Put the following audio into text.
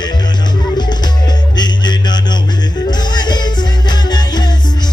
Nigyenda nawe.